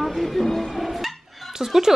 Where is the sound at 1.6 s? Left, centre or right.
Centre.